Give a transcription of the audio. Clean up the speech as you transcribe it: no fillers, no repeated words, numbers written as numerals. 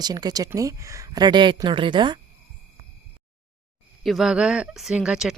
ಮೆಣಸಿನ್ಕಾಯಿ ಚಟ್ನಿ ರೆಡಿ ಆಯ್ತು ನೋಡ್ರಿ ಇದು. ಇವಾಗ ಶೇಂಗಾ ಚಟ್ನಿ.